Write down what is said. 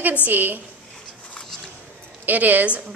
You can see it is.